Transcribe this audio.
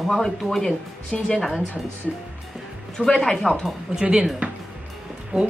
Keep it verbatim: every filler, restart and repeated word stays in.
话会多一点新鲜感跟层次，除非太跳痛。我决定了，我。